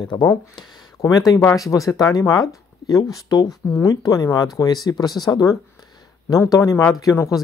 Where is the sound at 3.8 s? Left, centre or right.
Left.